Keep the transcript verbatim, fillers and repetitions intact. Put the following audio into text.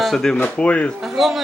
Садив на поїзд. Огромную.